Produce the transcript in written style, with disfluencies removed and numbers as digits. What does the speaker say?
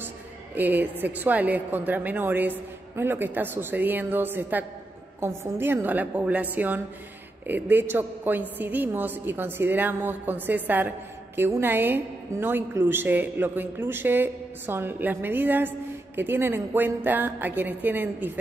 Sexuales contra menores, no es lo que está sucediendo, se está confundiendo a la población. De hecho, coincidimos y consideramos con César que una E no incluye, lo que incluye son las medidas que tienen en cuenta a quienes tienen diferentes.